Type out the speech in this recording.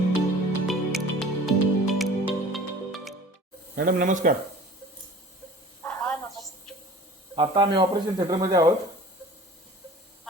Madam नमस्कार. हा, नमस्ते. आता आम्ही ऑपरेशन थिएटरमध्ये आहोत.